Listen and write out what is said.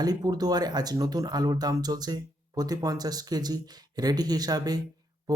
আলিপুরদুয়ারে আজ নতুন আলুর দাম চলছে প্রতি 50 কেজি রেডি হিসাবে।